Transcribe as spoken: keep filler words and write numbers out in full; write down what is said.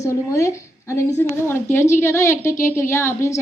சொல்லும்போது அந்த மிஸ்ஸுங்க வந்து உனக்கு தெரிஞ்சுக்கிட்டே தான் என்கிட்ட கேட்குறியா அப்படின்னு.